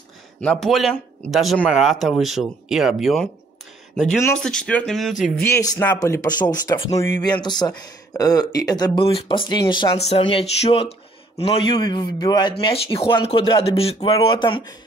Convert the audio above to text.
На поле даже Мората вышел и Рабьо. На 94-й минуте весь Наполи пошел в штрафную Ювентуса. И это был их последний шанс сравнять счет. Но Юве выбивает мяч, и Хуан Куадрадо бежит к воротам.